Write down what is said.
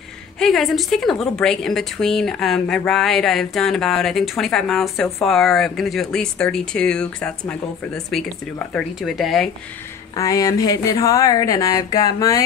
Hey guys, I'm just taking a little break in between my ride. I've done about, I think, 25 miles so far. I'm gonna do at least 32 because that's my goal for this week, is to do about 32 a day. I am hitting it hard and I've got my